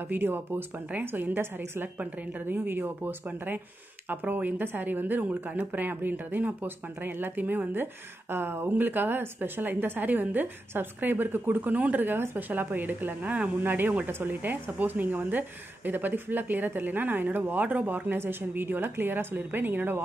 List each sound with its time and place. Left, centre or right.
0.1 s a woman's voice: right
8.6 s a woman's voice: right
18.1 s a woman's voice: right
18.5 s a woman's voice: right